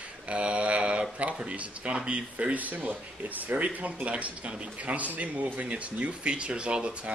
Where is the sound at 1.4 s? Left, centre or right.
Right.